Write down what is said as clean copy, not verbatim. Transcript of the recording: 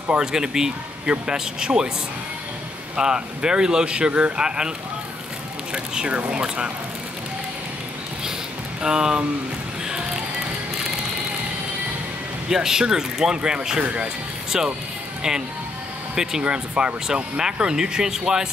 Bar is going to be your best choice. Very low sugar. I don't, let me check the sugar one more time. Yeah, sugar is 1 gram of sugar, guys. And 15 grams of fiber. So macronutrients wise,